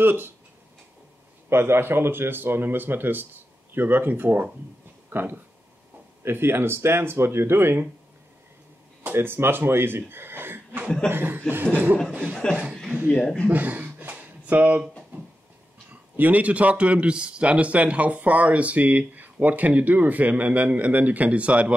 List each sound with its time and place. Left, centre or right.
0.0 s speech: right
1.5 s speech: right
9.1 s speech: right
12.1 s speech: centre
13.1 s speech: centre
13.5 s a sound: right
15.9 s speech: right